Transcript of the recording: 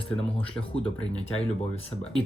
Частина мого шляху до прийняття і любові себе. І